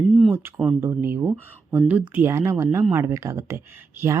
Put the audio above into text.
ಮುಚ್ಕೊಂಡು ನೀವು ಒಂದು ಧ್ಯಾನವನ್ನು ಮಾಡಬೇಕಾಗುತ್ತೆ. ಯಾವ